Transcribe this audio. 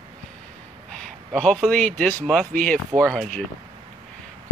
Hopefully this month we hit 400.